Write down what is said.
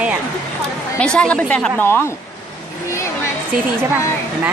อ่ะ ไม่ใช่ก็เป็นแฟนคลับน้อง ซีทีใช่ป่ะ เห็นไหม